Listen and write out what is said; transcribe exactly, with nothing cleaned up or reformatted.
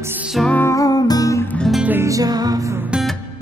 Show me deja vu.